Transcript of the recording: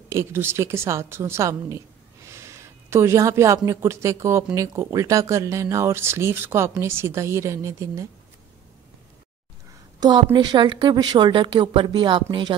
एक दूसरे के साथ हों सामने। तो यहाँ पे आपने कुर्ते को अपने को उल्टा कर लेना और स्लीव्स को आपने सीधा ही रहने देना है। तो आपने शर्ट के भी शोल्डर के ऊपर भी आपने या